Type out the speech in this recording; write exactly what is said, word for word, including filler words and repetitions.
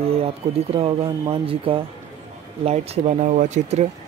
ये आपको दिख रहा होगा हनुमान जी का लाइट से बना हुआ चित्र।